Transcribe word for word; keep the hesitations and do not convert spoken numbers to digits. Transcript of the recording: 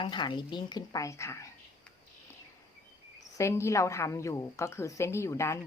ตั้งฐานริบบิ้นขึ้นไปค่ะ เส้นที่เราทำอยู่ก็คือเส้นที่อยู่ด้าน